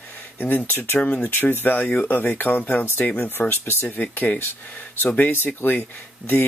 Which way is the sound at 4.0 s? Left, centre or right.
Left.